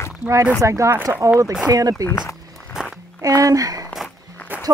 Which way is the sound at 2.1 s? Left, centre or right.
Left.